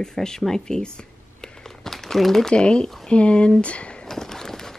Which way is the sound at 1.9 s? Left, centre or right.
Centre.